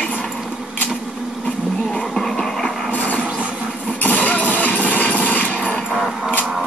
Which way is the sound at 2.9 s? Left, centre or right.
Left.